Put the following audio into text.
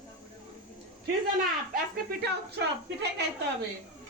ফ্রিজে না, আজকে পিঠা উৎসব, পিঠাই খাইতে হবে।